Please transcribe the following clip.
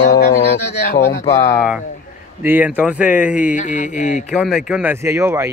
Compa. Y entonces, ¿y qué onda? ¿Qué onda? Decía yo, va.